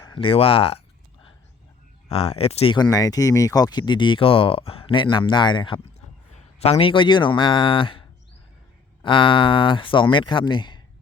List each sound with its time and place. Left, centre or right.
0.0 s speech: centre
2.0 s speech: left